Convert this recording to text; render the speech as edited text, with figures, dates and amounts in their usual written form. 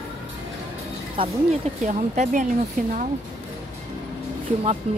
Tá bonito aqui, ó. Vamos até bem ali no final. Filmar pra